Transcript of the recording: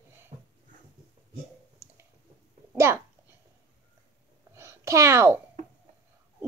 Duck. Cow.